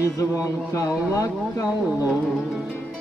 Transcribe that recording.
И звон колоколов.